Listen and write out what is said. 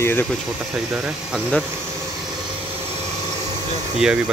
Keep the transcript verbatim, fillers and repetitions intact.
ये देखो छोटा सा इधर है अंदर, ये अभी।